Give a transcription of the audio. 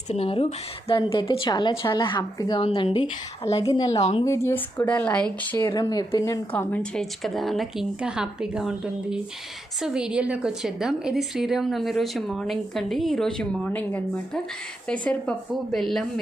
చేస్తున్నారు. దానికైతే చాలా చాలా హ్యాపీగా ఉందండి. అలాగే నా లాంగ్ వీడియోస్ కూడా లైక్, షేర్, మీ ఒపీనియన్ కామెంట్ చేయొచ్చు కదా, నాకు ఇంకా హ్యాపీగా ఉంటుంది. సో వీడియోలోకి వచ్చేద్దాం. ఇది శ్రీరామనవమి రోజు మార్నింగ్ అండి. ఈరోజు మార్నింగ్ అనమాట. పెసరపప్పు, బెల్లం.